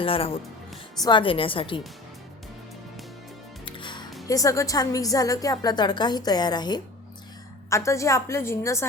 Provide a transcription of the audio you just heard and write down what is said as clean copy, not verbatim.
घालणार आहोत स्वाद येण्यासाठी. हे सगळं छान मिक्स झालं की आपला तडकाही तयार आहे. आता जे आपलं जिन्नस